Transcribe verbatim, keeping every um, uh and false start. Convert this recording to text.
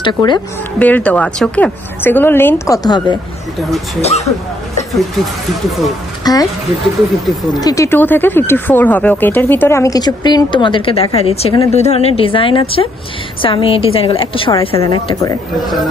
করে বেল্ট দেওয়া আছে। ওকে, সেগুলো লেন্থ কত হবে? এটা হচ্ছে fifty fifty four. হ্যাঁ, fifty two fifty four. Fifty two থেকে ফিফটি ফোর হবে। ওকে, এটার ভিতরে আমি কিছু প্রিন্ট তোমাদেরকে দেখা দিচ্ছি। এখানে দুই ধরনের ডিজাইন আছে। সো আমি এই ডিজাইনগুলো একটা সরাই ফেলেন একটা করে।